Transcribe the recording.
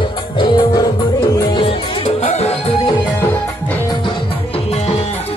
ए मोर गुड़िया, गुड़िया, ए मोर गुड़िया।